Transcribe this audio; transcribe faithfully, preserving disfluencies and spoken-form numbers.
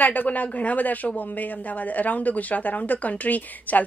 નાટકોના ઘણા બધા show Bombay, Ahmedabad, around the Gujarat, around the country ચાલતા.